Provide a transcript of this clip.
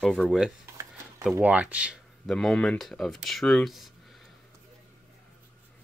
Over with. The watch, the moment of truth.